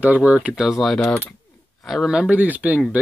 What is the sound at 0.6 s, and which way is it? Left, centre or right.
Speech, centre.